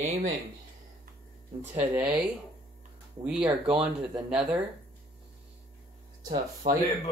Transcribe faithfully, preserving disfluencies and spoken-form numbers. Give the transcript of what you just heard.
Gaming. And today, we are going to the Nether to fight.